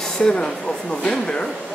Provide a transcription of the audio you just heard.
7th of November.